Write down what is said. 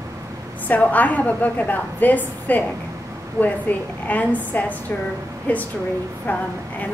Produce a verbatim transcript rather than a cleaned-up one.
So I have a book about this thick with the ancestor history from